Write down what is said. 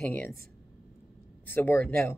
Opinions. It's the word no.